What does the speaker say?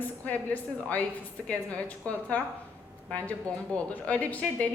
Koyabilirsiniz. Ay, fıstık ezme ve çikolata bence bomba olur. Öyle bir şey.